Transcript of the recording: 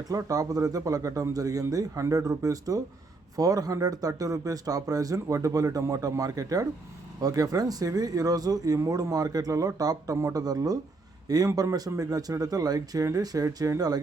లో టాప్ ధర అయితే పలకటం జరిగింది. ₹100 to ₹430 top price in Vaddipalli tomato market yard. Okay friends, ఇవి ఈరోజు ఈ మూడు మార్కెట్లలో టాప్ టమోటా ధరలు. ఈ ఇన్ఫర్మేషన్ మీకు నచ్చినట్టయితే లైక్ చేయండి, షేర్ చేయండి, అలాగే.